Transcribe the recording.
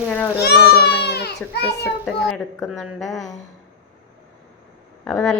ഇങ്ങനെ ഓരോന്നോരോന്നിങ്ങനെ ചുട്ട് ചുട്ടിങ്ങനെ എടുക്കുന്നുണ്ട്. അപ്പോൾ നല്ല.